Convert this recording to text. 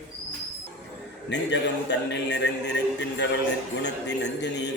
நெஞ்சகம் தன்னில் நிறைந்திருக்கின்றவள் நிற்குணத்தின் நஞ்சு நீ.